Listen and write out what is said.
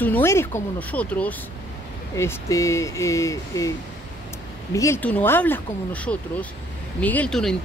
Tú no eres como nosotros, Miguel, tú no hablas como nosotros, Miguel, tú no